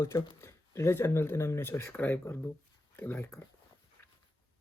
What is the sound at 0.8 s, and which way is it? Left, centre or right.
Speech, centre.